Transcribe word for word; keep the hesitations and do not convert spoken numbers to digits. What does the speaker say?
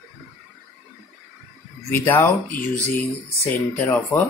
without using center of a.